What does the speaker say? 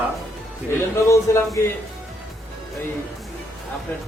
এই জন্য বলছিলাম কি, এই আপনার।